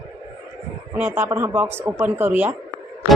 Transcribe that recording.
आणि आता आपण हा बॉक्स ओपन करूया.